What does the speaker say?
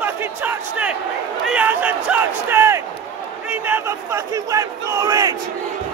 Fucking touched it! He hasn't touched it! He never fucking went for it!